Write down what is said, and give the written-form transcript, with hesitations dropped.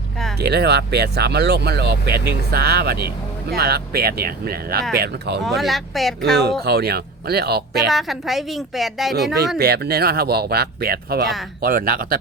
ค่ะ เกเลยว่า83มันโลกมันออก81ซาบัดนี้ โอ้ มันมาลัก8เนี่ยมันน่ะลัก8มันเข้า อ๋อ บ่นี่ หลักแปด เออ เขา เข้าเนี่ยมันเลยออก8 แต่ว่าคันไผวิ่งแปดได้แน่นอน วิ่ง8มันแน่นอนเขาบอกว่าลัก8เพราะว่า จ้ะ พอหนักเอาแต่